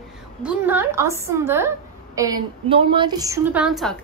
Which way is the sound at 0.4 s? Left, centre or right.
Centre.